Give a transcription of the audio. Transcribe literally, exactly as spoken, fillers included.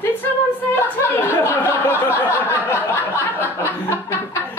Did someone say tea?